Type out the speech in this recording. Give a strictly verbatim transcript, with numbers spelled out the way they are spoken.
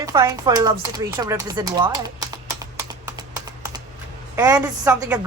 Clarifying for love situation represent what? And this is something a